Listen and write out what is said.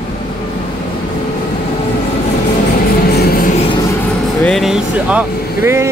威尼斯啊，威。